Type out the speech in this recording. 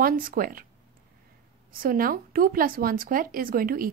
1 square. So now 2 plus 1 square is going to